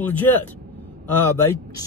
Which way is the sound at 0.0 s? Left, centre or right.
Centre.